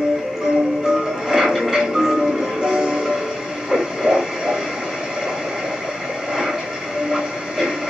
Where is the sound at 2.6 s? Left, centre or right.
Right.